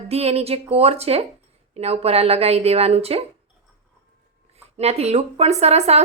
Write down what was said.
બધી એની જે કોર છે એના ઉપર આ લગાવી દેવાનું છે. એનાથી લુક પણ સરસ આવશે.